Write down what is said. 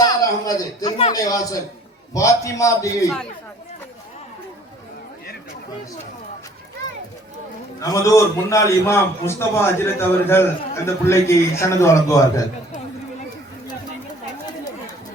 அகமது, திருமுல்லை வாசல், பாத்திமா பீவி. நமதூர் முன்னாள் இமாம் முஸ்தபா ஹஜ்ரத் அவர்கள் அந்த பிள்ளைக்கு சனது வழங்குவார்கள்.